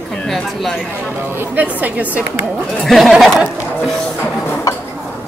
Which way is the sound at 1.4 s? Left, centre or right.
Right.